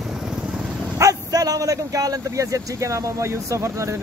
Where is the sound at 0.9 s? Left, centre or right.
Right.